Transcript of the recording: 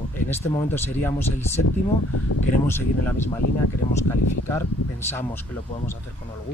En este momento seríamos el séptimo, queremos seguir en la misma línea, queremos calificar, pensamos que lo podemos hacer con holgura.